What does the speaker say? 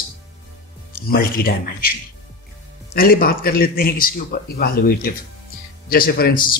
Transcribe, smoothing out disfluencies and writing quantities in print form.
Multi dimensional. पहले बात कर लेते हैं किसके ऊपर, इवैल्यूएटिव। जैसे फॉर इंस्टेंस।